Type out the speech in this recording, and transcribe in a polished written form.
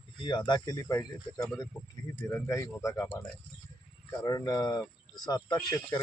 ही अदा केली पाहिजे. त्याच्यामध्ये कुठलीही दिरंगाई होता कामा नये, कारण जसं आत्ताच शेतकऱ्यांनी.